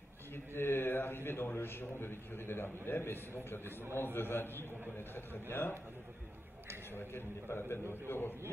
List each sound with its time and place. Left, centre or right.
0.6 s a man's voice: left
6.9 s a man's voice: left